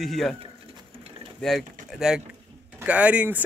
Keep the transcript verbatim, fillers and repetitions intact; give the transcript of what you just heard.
Here they are, they are carrying.